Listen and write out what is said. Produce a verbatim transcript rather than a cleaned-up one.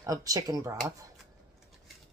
of chicken broth.